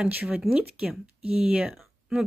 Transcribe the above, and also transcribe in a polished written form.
Заканчивать нитки и, ну,